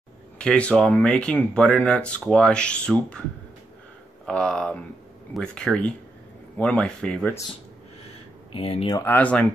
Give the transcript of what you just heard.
Okay, so I'm making butternut squash soup with curry, one of my favorites. And you know, as I'm